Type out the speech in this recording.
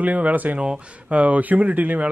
வேலை செய்யணும், ஹியூமிடிட்டிலையும் வேலை.